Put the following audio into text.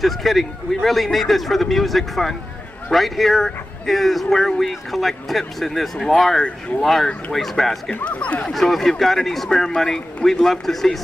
Just kidding. We really need this for the music fund. Right here is where we collect tips in this large, large wastebasket. So if you've got any spare money, we'd love to see.